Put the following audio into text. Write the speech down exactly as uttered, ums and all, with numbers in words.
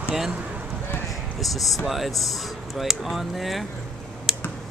Again, this just slides right on there.